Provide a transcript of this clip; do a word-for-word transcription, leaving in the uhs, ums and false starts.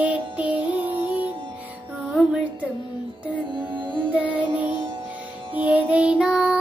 கேட்டேன் அமிர்தம் தந்தனை எதை நான்.